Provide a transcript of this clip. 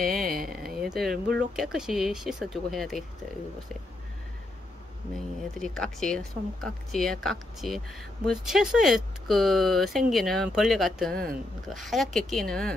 얘들 물로 깨끗이 씻어주고 해야 되겠어요. 이거 보세요. 얘들이 깍지, 솜깍지에 깍지, 뭐 채소에 그 생기는 벌레 같은 그 하얗게 끼는.